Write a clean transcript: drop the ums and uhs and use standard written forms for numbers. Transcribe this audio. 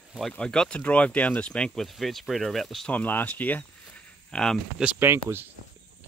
Like, I got to drive down this bank with Vertspreader about this time last year. This bank was